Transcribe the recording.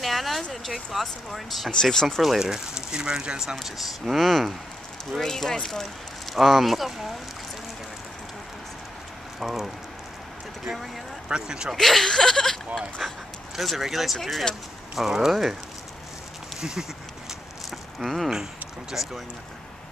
Bananas and drink lots of orange juice. And save some for later. And peanut butter and jam sandwiches. Mmm. Where are you guys going? I need to go home because I need to get my birth control pills. Oh. Did the camera hear that? Birth control. Why? Because it regulates your period. Oh, really? Mmm. I'm just going with it.